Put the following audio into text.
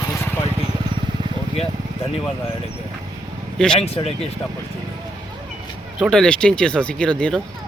Municipality ಅವ್ರಿಗೆ ಧನ್ಯವಾದ ಹೇಳೋಕ್ಕೆ, thanks ಹೇಳೋಕ್ಕೆ ಇಷ್ಟಪಡ್ತೀನಿ. ಟೋಟಲ್ ಎಷ್ಟು ಇಂಚು ಸರ್ ಸಿಕ್ಕಿರೋದು ನೀರು?